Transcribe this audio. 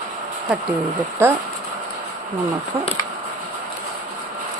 Cut ചെയ്തിട്ട് നമുക്ക്.